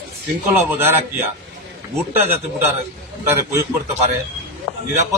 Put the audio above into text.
শৃঙ্খলা বজায় রাখিয়া ভোটটা যাতে ভোটারে প্রয়োগ করতে পারে নিরাপদ।